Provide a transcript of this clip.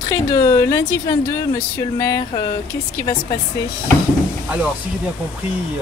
De lundi 22, monsieur le maire, qu'est-ce qui va se passer? Alors, si j'ai bien compris,